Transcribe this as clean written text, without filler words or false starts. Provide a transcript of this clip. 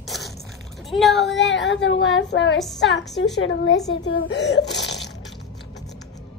No, that other wildflower sucks. You should have listened to him.